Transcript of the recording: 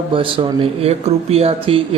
201 રૂપિયાથી.